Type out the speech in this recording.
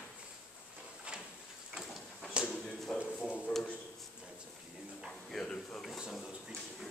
Should we do the public forum first? That's up to you. Yeah, do public. Some of those people here.